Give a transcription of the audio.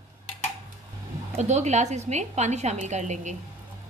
और 2 गिलास इसमें पानी शामिल कर लेंगे।